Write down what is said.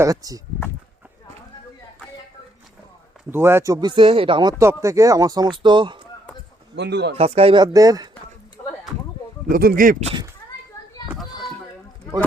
দেখাচ্ছি 2024-এ এটা আমার তরফ থেকে আমার সমস্ত বন্ধুগণ সাবস্ক্রাইবারদের নতুন গিফট।